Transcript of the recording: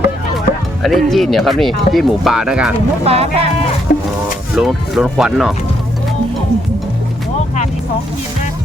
อันนี้จีนเนี่ยครับนี่จีนหมูปลานะกัน หมูปลาค่ะ อ๋อลนควันเนาะ โอ้ขาดอีก2 ขีดนะ